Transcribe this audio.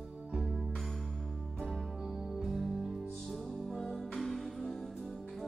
So I give her the